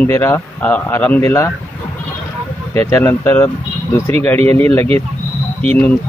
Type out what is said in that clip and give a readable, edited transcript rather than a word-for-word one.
आराम दिला. त्याच्यानंतर दुसरी गाडी आली, लगेच तीन.